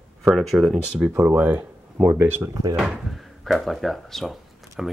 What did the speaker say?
Furniture that needs to be put away, more basement cleanup, crap like that. So I'm gonna